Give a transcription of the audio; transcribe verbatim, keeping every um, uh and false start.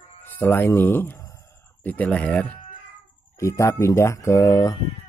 Setelah ini titik leher, kita pindah ke